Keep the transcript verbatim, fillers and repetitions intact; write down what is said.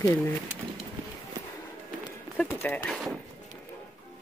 Goodness. Look at that.